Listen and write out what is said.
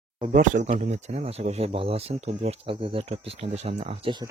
Viewers, welcome to my channel. আশা করি সবাই ভালো আছেন। তো ভিউয়ার্স, আজকে যে টপিক আমাদের সামনে আসছে সেটা